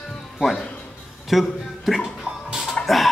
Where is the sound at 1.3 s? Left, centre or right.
Centre.